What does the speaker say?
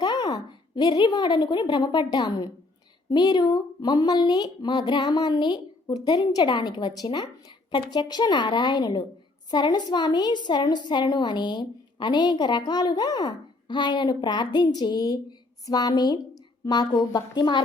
వెర్రివాడనుకుని భ్రమపడ్డాము. మీరు మమ్మల్ని మా గ్రామాన్ని ఉద్ధరించడానికి వచ్చిన ప్రత్యక్ష నారాయణులు. శరణు స్వామి శరణు శరణు అని అనేక రకాలుగా ఆయనను ప్రార్థించి, స్వామి మాకు భక్తి.